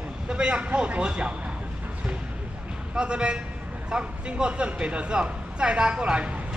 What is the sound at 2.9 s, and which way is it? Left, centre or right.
Speech, right.